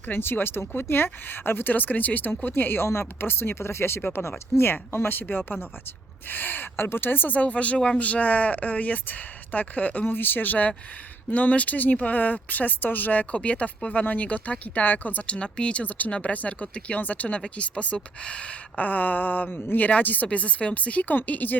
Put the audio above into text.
Rozkręciłaś tą kłótnię, albo ty rozkręciłeś tą kłótnię i ona po prostu nie potrafiła siebie opanować. Nie, on ma siebie opanować. Albo często zauważyłam, że jest tak, mówi się, że no mężczyźni przez to, że kobieta wpływa na niego tak i tak, on zaczyna pić, on zaczyna brać narkotyki, on zaczyna w jakiś sposób nie radzi sobie ze swoją psychiką i idzie.